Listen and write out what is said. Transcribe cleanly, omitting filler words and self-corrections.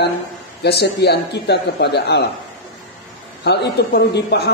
Kesetiaan kita kepada Allah. Hal itu perlu dipahami.